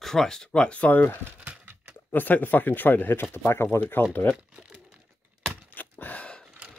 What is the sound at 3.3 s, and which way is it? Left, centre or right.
Speech, left.